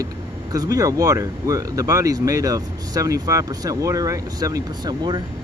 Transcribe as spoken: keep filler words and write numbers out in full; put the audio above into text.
Because we are water. We're, the body's made of seventy-five percent water, right? seventy percent water.